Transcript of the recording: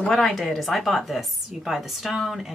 What I did is I bought this. You buy the stone and